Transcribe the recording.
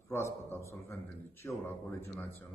Proaspăt absolvent de liceu la Colegiul Național.